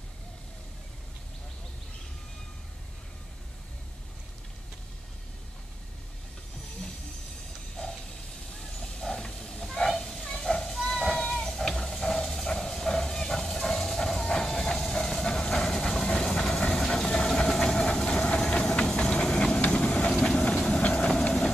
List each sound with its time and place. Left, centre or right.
8.7 s hiss: centre
10.9 s a sound: centre
18.4 s steam: centre
19.6 s vehicle: left